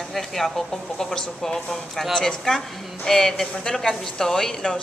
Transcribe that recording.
Has elegido a Coco un poco por su juego con Francesca. Claro. Después de lo que has visto hoy, los